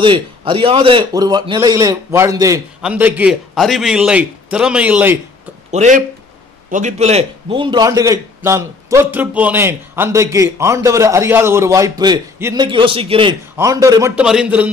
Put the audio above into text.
அறியாத ஒரு நிலையிலே வாழ்ந்தேன். அன்றைக்கு அறிவு இல்லை, திறமை இல்லை. ஒரே வகுப்பிலே 3 ஆண்டுகள் நான் தோற்று போனேன். அன்றைக்கு ஆண்டவரை அறியாத ஒரு வாய்ப்பு. இன்னைக்கு யோசிக்கிறேன், ஆண்டவரை மட்டும் அறிந்திருந்த.